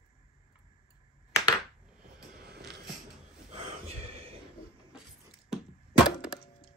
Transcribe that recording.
Okay.